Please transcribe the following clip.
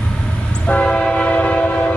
(no speech)